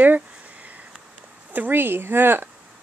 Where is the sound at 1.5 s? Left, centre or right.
Right.